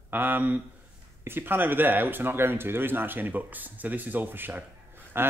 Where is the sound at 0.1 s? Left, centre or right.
Right.